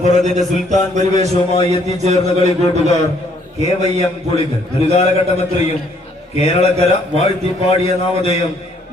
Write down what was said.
മലപ്പുറത്തിന്റെ സുൽത്താൻ പരിവേഷവുമായി എത്തിച്ചേർന്ന കളിക്കൂട്ടുകാർ KYM Pulikkal. ഒരു കാലഘട്ടമത്രയും കേരളക്കര വാഴ്ത്തിപ്പാടിയ നാമധേയം.